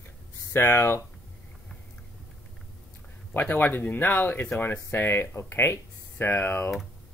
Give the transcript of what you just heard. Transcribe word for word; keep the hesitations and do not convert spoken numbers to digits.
So what I want to do now is I want to say, okay, so.